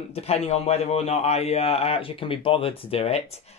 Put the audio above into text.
Depending on whether or not I actually can be bothered to do it.